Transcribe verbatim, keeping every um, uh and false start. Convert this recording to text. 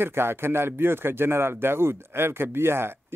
Kanaal biyoodka Jenaraal Daa'uud, ceelka biyaha.